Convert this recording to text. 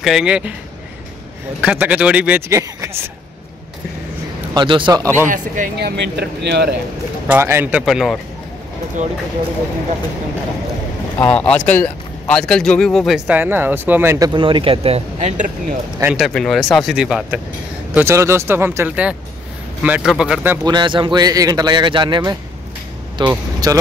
कहेंगे खस्ता कचौड़ी बेच के। और दोस्तों अब हम ऐसे कहेंगे हम एंटरप्रेन्योर हैं। हाँ एंटरप्रेन्योर। कचौड़ी पचौड़ी बेचने का सिस्टम खराब है। हाँ आजकल जो भी वो भेजता है ना उसको हम एंटरप्रेन्योर ही कहते हैं। एंटरप्रेन्योर। एंटरप्रेन्योर है, साफ सीधी बात है। तो चलो दोस्तों अब हम चलते हैं, मेट्रो पकड़ते हैं। पुणे से हमको एक घंटा लगेगा जाने में। तो चलो।